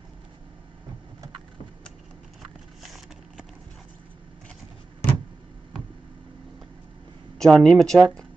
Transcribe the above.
John Nemechek.